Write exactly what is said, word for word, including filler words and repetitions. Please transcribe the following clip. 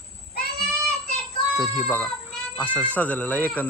तर हे बघा, असं सजलेलं एकंदर.